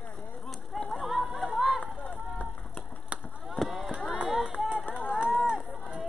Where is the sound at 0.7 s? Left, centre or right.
Centre.